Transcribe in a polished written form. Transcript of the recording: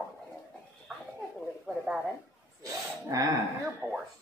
I can't believe what a bad influence you are. Ah. You're poor.